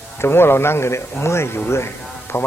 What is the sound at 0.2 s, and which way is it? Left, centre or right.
A man's voice, left.